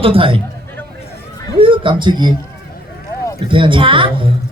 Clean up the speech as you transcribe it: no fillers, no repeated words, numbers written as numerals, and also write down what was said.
타임. 우유, 깜찍이. 태연이 자. 이뻐요.